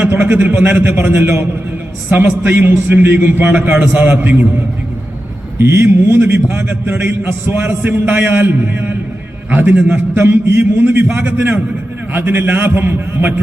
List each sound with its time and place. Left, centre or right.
0.0 s a man's voice: right
5.5 s a man's voice: right
9.5 s a man's voice: right
9.7 s a man's voice: right
10.4 s a man's voice: right